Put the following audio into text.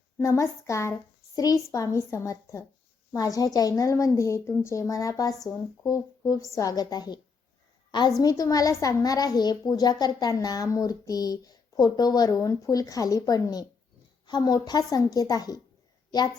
नमस्कार, श्री स्वामी समर्थ. माझ्या चॅनलमध्ये तुमचे मनापासून खूप खूप स्वागत आहे. आज मी तुम्हाला सांगणार आहे, पूजा करताना मूर्ती फोटोवरून फूल खाली पडणे हा मोठा संकेत आहे. याचा